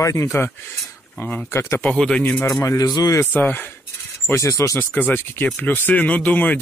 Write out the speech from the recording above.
Прохладненько, как-то погода не нормализуется. Очень сложно сказать, какие плюсы, но думаю,